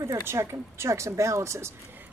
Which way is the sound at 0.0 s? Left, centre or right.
Right.